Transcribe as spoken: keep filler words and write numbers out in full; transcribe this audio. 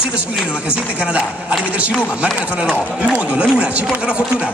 Signorina, una casetta in Canada. Arrivederci Roma, Marina tornerò. Il mondo, la luna ci porterà fortuna.